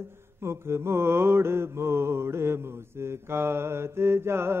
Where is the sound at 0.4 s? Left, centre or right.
Right.